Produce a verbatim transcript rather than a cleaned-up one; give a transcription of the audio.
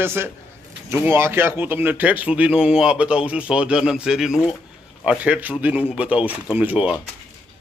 રહેશે. જો હું આખે આખું તમને ઠેઠ સુધીનું હું આ બતાવું છું, સહજાનંદ શેરીનું આ ઠેઠ સુધીનું હું બતાવું છું તમને. જો આ.